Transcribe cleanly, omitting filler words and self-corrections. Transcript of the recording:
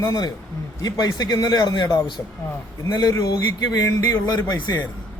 എന്താണെന്നറിയോ, ഈ പൈസക്ക് ഇന്നലെ ആയിരുന്നു ചേട്ടാ ആവശ്യം. ഇന്നലെ ഒരു രോഗിക്ക് വേണ്ടിയുള്ള ഒരു പൈസയായിരുന്നു.